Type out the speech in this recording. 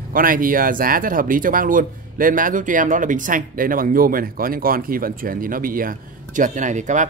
Con này thì giá rất hợp lý cho bác luôn. Lên mã giúp cho em đó là bình xanh. Đây nó bằng nhôm này, có những con khi vận chuyển thì nó bị trượt như này thì các bác.